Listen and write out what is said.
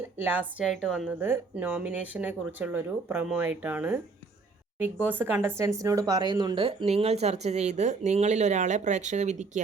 ലാസ്റ്റായിട്ട് വന്നത് നോമിനേഷനെ കുറിച്ചുള്ളൊരു പ്രൊമോ ആയിട്ടാണ്. ബിഗ് ബോസ് കണ്ടസ്റ്റൻസിനോട് പറയുന്നുണ്ട്, നിങ്ങൾ ചർച്ച ചെയ്ത് നിങ്ങളിൽ ഒരാളെ പ്രേക്ഷക വിധിക്കുക.